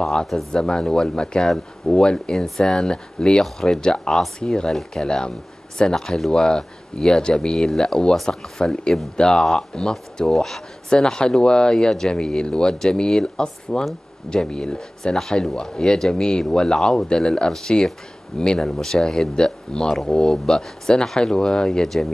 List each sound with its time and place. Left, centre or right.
0.0 s speech: centre